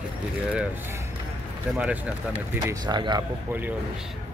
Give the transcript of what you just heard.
Τυρί, ωραίος. Δεν μ' αρέσουν αυτά με τυρί, σ' αγαπώ πολύ όλους.